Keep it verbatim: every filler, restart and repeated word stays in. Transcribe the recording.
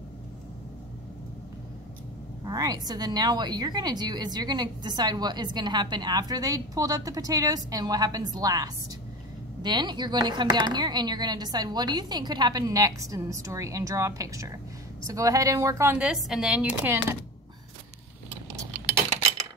All right, so then now what you're gonna do is you're gonna decide what is gonna happen after they pulled up the potatoes and what happens last. Then you're gonna come down here and you're gonna decide what do you think could happen next in the story and draw a picture. So go ahead and work on this, and then you can